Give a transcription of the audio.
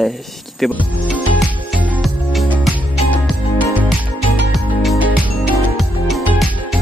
Kita.